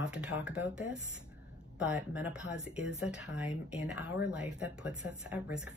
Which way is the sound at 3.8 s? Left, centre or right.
Left.